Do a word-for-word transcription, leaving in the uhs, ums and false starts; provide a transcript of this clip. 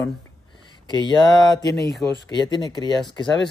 Que ya tiene hijos, que ya tiene crías, que sabes.